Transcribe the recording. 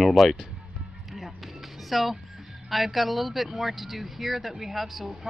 No light. Yeah. So I've got a little bit more to do here that we have, so we'll